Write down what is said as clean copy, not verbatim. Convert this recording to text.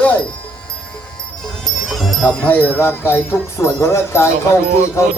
ด้วย ทำให้ร่างกายทุกส่วนของร่างกายเข้าที่เข้า